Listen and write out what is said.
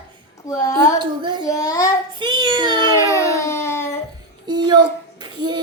이쪽에 이렇게.